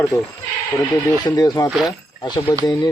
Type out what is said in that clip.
परंतु दिवसेंदिवस मात्र अशा पद्धतीने.